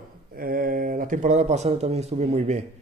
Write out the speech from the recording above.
La temporada pasada también estuve muy bien.